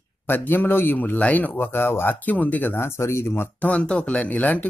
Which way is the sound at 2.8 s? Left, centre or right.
Left.